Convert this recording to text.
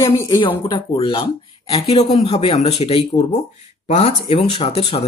আমি এই অঙ্কটা করলাম, একই রকম ভাবে আমরা সেটাই করব। 5 এবং 7-এর সাধারণ।